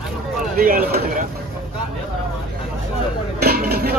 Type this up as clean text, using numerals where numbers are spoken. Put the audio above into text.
இது ஏழு போட்டுக்கிறேன்.